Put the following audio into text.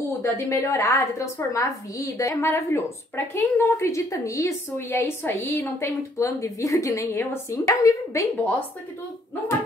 De melhorar, de transformar a vida. É maravilhoso. Pra quem não acredita nisso e é isso aí, não tem muito plano de vida que nem eu, assim, é um livro bem bosta que tu não vai